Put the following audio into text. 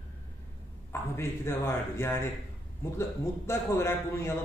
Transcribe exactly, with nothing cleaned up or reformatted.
Ama belki de vardır. Yani mutlak, mutlak olarak bunun yalan